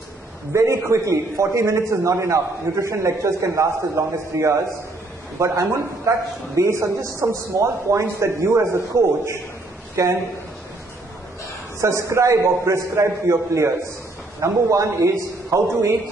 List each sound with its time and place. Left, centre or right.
0.5 s a man's voice: right
11.8 s a man's voice: right